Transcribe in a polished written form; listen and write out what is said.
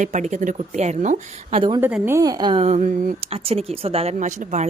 പഠിക്കുന്നൊരു കുട്ടിയായിരുന്നു. അതുകൊണ്ട് തന്നെ അച്ഛനിക്ക്, സുധാകരൻ മാഷിന്.